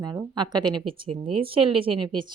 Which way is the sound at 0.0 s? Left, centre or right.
Centre.